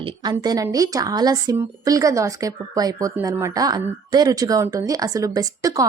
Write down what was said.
అంతేనండి, చాలా సింపుల్గా దోసకాయ పప్పు అయిపోతుంది అనమాట. అంతే రుచిగా ఉంటుంది. అసలు బెస్ట్.